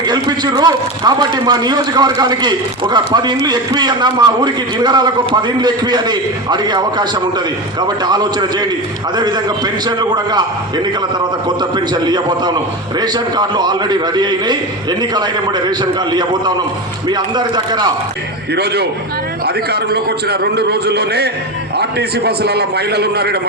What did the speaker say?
గెలిపించిర్రు కాబట్టి మా నియోజకవర్గానికి ఒక 10 ఇండ్లు ఎక్కువ అన్నా, మా ఊరికి జినగరాలకు 10 ఇండ్లు ఎక్కువ అని అడిగే అవకాశం ఉంటుంది. కాబట్టి ఆలోచన చేయండి. అదేవిధంగా పెన్షన్లు కూడా ఎన్నికల తర్వాత కొత్త పెన్షన్లు ఇవ్వబోతా ఉన్నాం. రేషన్ కార్డులు ఆల్రెడీ రెడీ అయినాయి. ఎన్నికలు అయిన రేషన్ కార్డులు ఇవ్వబోతా ఉన్నాం. మీ అందరి దగ్గర ఈరోజు అధికారంలోకి వచ్చిన 2 రోజుల్లోనే ఆర్టీసీ బస్సులలో మహిళలు ఉన్నారు.